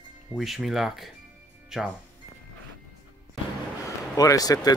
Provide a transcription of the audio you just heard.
Wish me luck. Ciao. Ora è il 7.